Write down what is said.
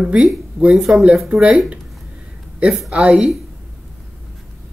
Be going from left to right. If I